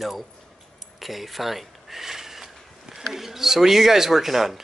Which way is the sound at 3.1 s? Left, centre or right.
Centre.